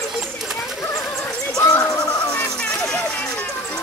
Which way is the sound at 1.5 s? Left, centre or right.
Left.